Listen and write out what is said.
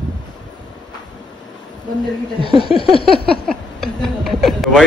बंदर की तरह। तो भाई।